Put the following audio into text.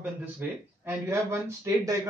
In this way, and you have one state diagram.